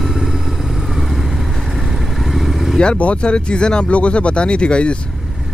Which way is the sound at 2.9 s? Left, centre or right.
Left.